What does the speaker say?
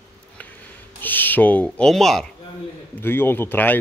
So, Omar, do you want to try